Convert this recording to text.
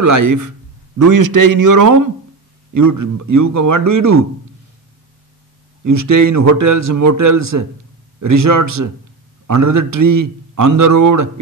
Life, do you stay in your home? What do you do? You stay in hotels, motels, resorts, under the tree, on the road.